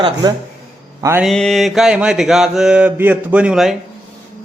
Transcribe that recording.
घरातलं. आणि काय माहिती का, आज बेत बनवलाय.